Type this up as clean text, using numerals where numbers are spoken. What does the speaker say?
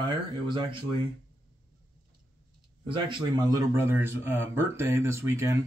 It was actually my little brother's birthday this weekend.